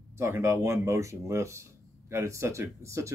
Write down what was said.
Talking about one motion lifts. God, it's such a